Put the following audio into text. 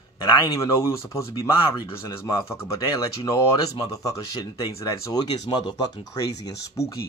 And I ain't even know we were supposed to be mind readers in this motherfucker, but they let you know all this motherfucker shit and things of that. So it gets motherfucking crazy and spooky.